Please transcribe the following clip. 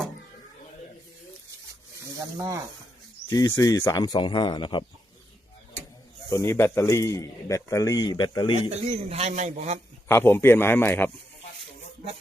ยันมา GC 325นะครับ ตัวนี้แบตเตอรี่ แบตเตอรี่ แบตเตอรี่ แบตเตอรี่ไทยใหม่บ่ครับ ครับผมเปลี่ยนมาให้ใหม่ครับ แบต